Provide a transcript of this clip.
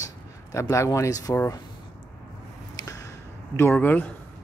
That black one is for doorbell.